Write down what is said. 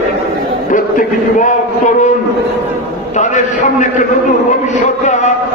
প্রত্যেকটি যুবক তরুণ তাদের সামনে একটা নতুন ভবিষ্যৎ।